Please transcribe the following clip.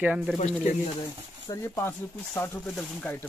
के अंदर भी मिलेगी। फर्स्ट के अंदर है सर। ये 5 रुपये 60 रुपये दर्जन का आइटम।